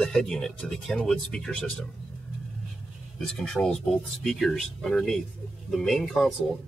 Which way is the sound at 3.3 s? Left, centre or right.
Centre.